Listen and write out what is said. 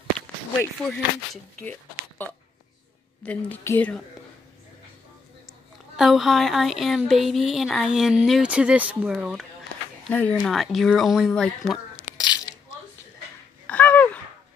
Wait for him to get up. Then get up. Oh, hi, I am Baby, and I am new to this world. No, you're not. You're only like one. Oh!